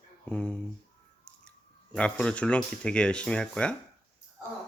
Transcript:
앞으로 줄넘기 되게 열심히 할 거야? 어.